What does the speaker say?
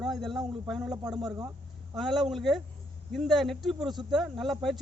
இதெல்லாம் உங்களுக்கு பயனுள்ள பாடமாக இருக்கும். அதனால் உங்களுக்கு இந்த நெற்றிப்புற சுத்தை நல்லா பயிற்சி.